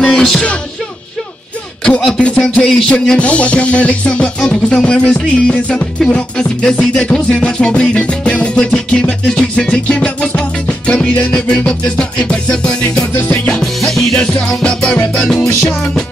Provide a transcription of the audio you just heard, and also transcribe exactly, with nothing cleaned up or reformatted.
Nation. Caught up in temptation, you know I can relate some, but I'm focused on where it's leading. Some people don't I seem to see they're causing much more bleeding. Yeah, I'm for taking back the streets and taking back what's ours. For me, then every up the starting fights are burning guns to say, yeah, I hear the sound of a revolution.